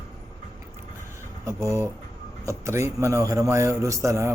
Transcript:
അപ്പോൾ അത്രയും മനോഹരമായ ഒരു സ്ഥലമാണ്.